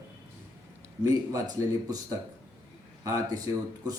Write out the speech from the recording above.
मी वाचलेले पुस्तक हा अतिशय उत्कृष्ट.